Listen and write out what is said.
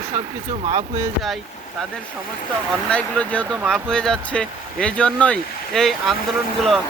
সব কিছু মাফ হয়ে যায়, তাদের সমস্ত অন্যায়গুলো যেহেতু মাফ হয়ে যাচ্ছে, এই জন্যই এই আন্দোলনগুলো।